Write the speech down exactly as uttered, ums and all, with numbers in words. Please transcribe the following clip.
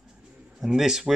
And this